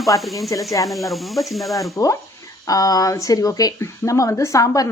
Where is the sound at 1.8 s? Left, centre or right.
Left.